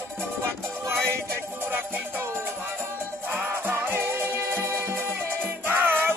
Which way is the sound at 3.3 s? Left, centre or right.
Right.